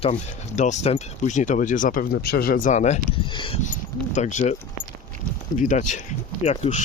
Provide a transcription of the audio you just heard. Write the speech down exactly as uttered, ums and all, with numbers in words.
Tam dostęp, później to będzie zapewne przerzedzane. Także widać, jak już.